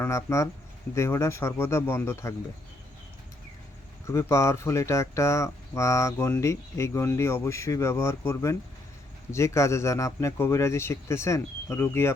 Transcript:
আপনার দেহটা সর্বদা বন্ধ থাকবে। খুবই পাওয়ারফুল এটা একটা গন্ডি। এই গন্ডি অবশ্যই ব্যবহার করবেন। যে কাজে যান, আপনি কবিরাজি শিখতেছেন, রুগী।